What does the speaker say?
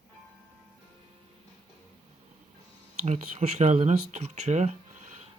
Evet, hoş geldiniz Türkçe'ye.